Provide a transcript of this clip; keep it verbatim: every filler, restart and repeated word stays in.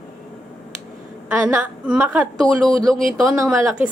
Uh, na makatulong ito ng malaki.